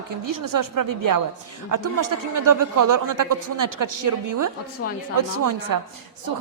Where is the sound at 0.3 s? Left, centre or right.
Right.